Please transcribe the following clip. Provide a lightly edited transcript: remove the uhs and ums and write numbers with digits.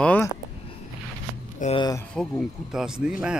Fogunk utazni, mert